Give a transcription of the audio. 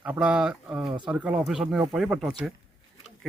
આપણા સર્કલ ઓફિસરનો એવો પરિપત્ર છે.